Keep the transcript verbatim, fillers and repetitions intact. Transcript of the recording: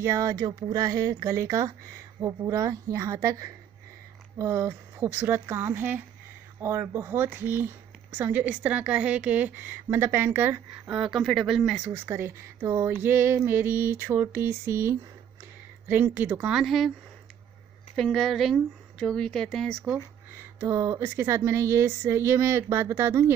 या जो पूरा है गले का वो पूरा यहाँ तक खूबसूरत काम है और बहुत ही समझो इस तरह का है कि बंदा पहनकर कंफर्टेबल महसूस करे। तो ये मेरी छोटी सी रिंग की दुकान है, फिंगर रिंग जो भी कहते हैं इसको। तो इसके साथ मैंने ये ये मैं एक बात बता दूँ, ये।